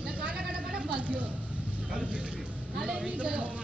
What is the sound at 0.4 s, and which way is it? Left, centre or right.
Vehicle, centre.